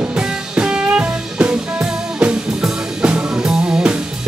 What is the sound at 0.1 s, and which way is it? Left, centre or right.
Music, centre.